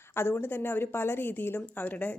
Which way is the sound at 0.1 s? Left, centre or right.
Left.